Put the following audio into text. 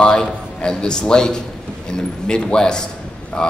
And this lake in the Midwest.